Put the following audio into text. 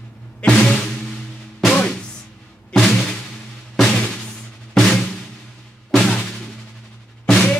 E 2, e 3, e 4, e.